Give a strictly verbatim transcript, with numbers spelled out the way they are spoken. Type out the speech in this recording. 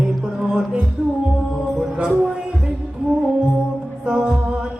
โปรดเอ็นดู ช่วยเป็นครู สอน